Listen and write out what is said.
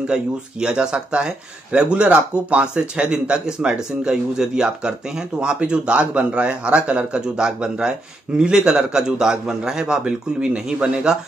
का यूज किया जा सकता है। रेगुलर आपको 5 से 6 दिन तक इस मेडिसिन का यूज यदि आप करते हैं तो वहां पे जो दाग बन रहा है, हरा कलर का जो दाग बन रहा है, नीले कलर का जो दाग बन रहा है, वह बिल्कुल भी नहीं बनेगा।